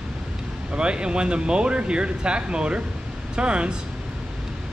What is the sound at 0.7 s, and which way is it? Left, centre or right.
Speech, right.